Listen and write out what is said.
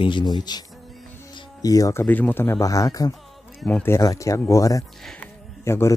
Bem de noite. E eu acabei de montar minha barraca. Montei ela aqui agora. E agora eu